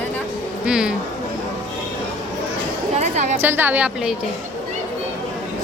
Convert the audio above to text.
चला जाऊया. चल जाऊया आपल्या इथे.